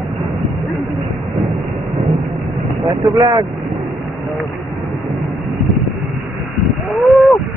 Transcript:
Best of luck.